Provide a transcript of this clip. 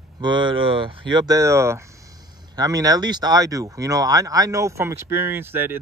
But yep, that I mean, at least I do. You know, I know from experience that